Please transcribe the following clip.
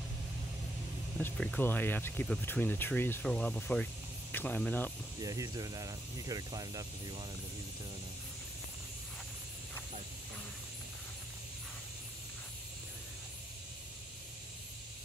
That's pretty cool how you have to keep it between the trees for a while before climbing up. Yeah, he's doing that. He could have climbed up if he wanted, but he's doing a high climb.